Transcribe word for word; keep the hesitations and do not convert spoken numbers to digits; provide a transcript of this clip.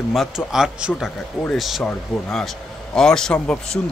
মাত্র আটশো টাকায়। ওরে সর্বনাশ, অসম্ভব সুন্দর।